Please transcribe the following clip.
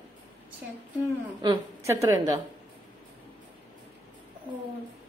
ഛത്രു എന്താ?